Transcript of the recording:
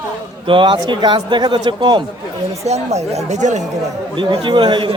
তো আজকে গাছ দেখা যাচ্ছে কম, বিক্রি করে হয়ে।